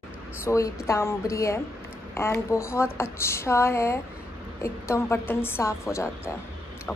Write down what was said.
सो ये पीताम्बरी है एंड बहुत अच्छा है, एकदम बर्तन साफ हो जाता है।